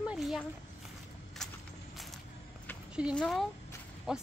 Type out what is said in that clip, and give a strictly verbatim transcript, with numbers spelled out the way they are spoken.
Maria. Și din nou o